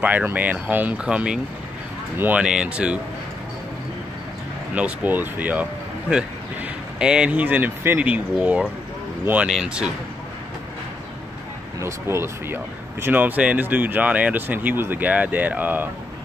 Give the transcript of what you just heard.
Spider-Man Homecoming 1 and 2. No spoilers for y'all. And he's in Infinity War 1 and 2. No spoilers for y'all. But you know what I'm saying? This dude, John Anderson, he was the guy that